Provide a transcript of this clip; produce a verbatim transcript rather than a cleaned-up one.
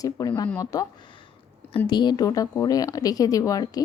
পরিমাণ মতো দিয়ে ডোটা করে রেখে দিব আর কি।